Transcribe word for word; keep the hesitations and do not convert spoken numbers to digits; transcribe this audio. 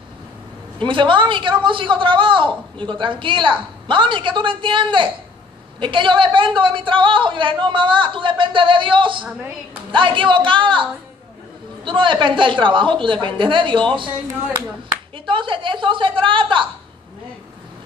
Y me dice, mami, que no consigo trabajo. Digo, tranquila. Mami, ¿qué tú no entiendes? Es que yo dependo de mi trabajo. Y le dije, no, mamá, tú dependes de Dios. Amén. Estás equivocada. Tú no dependes del trabajo, tú dependes de Dios. Entonces, de eso se trata.